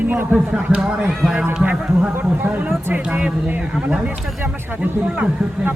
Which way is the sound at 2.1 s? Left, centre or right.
Right.